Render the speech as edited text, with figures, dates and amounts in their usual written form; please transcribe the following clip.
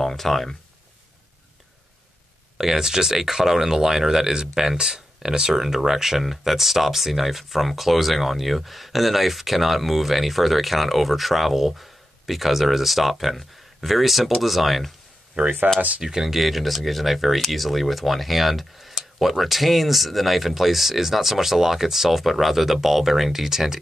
Long time. Again, it's just a cutout in the liner that is bent in a certain direction that stops the knife from closing on you, and the knife cannot move any further. It cannot over-travel because there is a stop pin. Very simple design, very fast. You can engage and disengage the knife very easily with one hand. What retains the knife in place is not so much the lock itself, but rather the ball bearing detent.